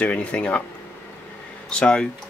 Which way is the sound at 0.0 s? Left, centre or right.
Left.